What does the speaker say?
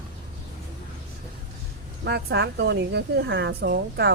มักสามตัวนี่ก็คือ529